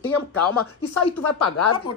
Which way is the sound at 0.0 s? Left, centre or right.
Centre.